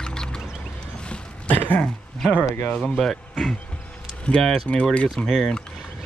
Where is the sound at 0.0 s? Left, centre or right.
Centre.